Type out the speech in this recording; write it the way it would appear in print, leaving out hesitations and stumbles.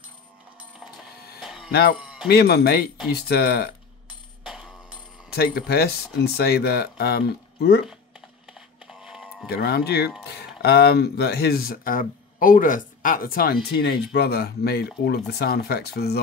Now, me and my mate used to take the piss and say that, get around you, that his older, at the time, teenage brother made all of the sound effects for the